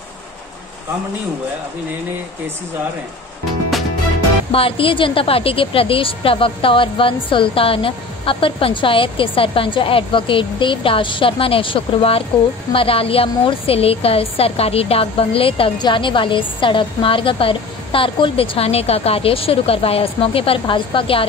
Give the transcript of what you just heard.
कम नहीं हुआ है, अभी नए नए केसेस आ रहे हैं। भारतीय जनता पार्टी के प्रदेश प्रवक्ता और वन सुल्तान अपर पंचायत के सरपंच एडवोकेट देवराज शर्मा ने शुक्रवार को मरालिया मोड़ से लेकर सरकारी डाक बंगले तक जाने वाले सड़क मार्ग पर तारकोल बिछाने का कार्य शुरू करवाया। इस मौके पर भाजपा के।